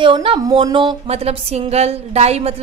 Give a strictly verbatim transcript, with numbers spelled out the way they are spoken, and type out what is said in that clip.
हो ना, मोनो मतलब सिंगल, डाई मतलब।